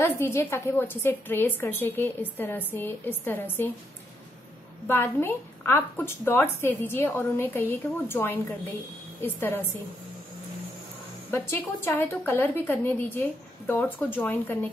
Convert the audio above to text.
दीजिए ताकि वो अच्छे से ट्रेस कर सके, इस तरह से, इस तरह से। बाद में आप कुछ डॉट्स दे दीजिए और उन्हें कहिए कि वो ज्वाइन कर दे इस तरह से। बच्चे को चाहे तो कलर भी करने दीजिए डॉट्स को ज्वाइन करने।